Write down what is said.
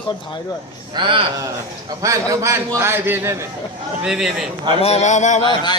คนถ่ายด้วย คำพันคำพันถ่ายพี่นี่นี่นี่นี่ มามามามา ถ่าย